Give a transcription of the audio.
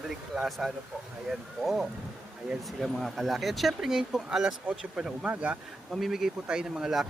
Public Plaza, ano po. Ayan po. Ayan sila mga kalaki. At syempre ngayon pong alas 8 pa na umaga, mamimigay po tayo ng mga lucky